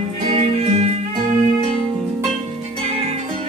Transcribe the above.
(no speech)